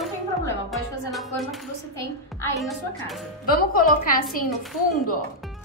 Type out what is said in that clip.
Não tem problema, pode fazer na forma que você tem aí na sua casa. Vamos colocar assim no fundo, ó.